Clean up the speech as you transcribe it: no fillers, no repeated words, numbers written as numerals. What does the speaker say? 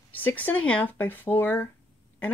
6.5 by 4.25.